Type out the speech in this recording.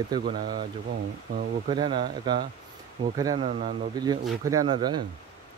들고 나가가지고 워커리아나나 노빌리 워커리아나를.